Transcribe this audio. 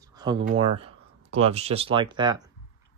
Hugimore gloves just like that.